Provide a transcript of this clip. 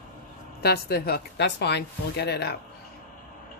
That's the hook. That's fine. We'll get it out.